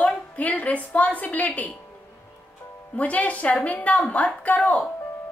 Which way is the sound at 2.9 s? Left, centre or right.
Left.